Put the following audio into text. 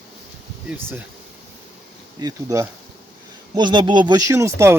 І все. І туди. Можна було б вощину ставити.